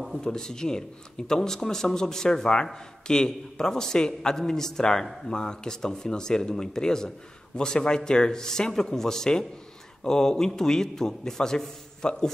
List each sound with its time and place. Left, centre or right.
0.2 s speech: centre
5.0 s speech: centre
5.3 s speech: centre